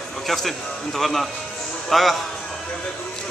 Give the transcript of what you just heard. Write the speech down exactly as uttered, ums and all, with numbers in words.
Á kjaftinn undanfarna daga.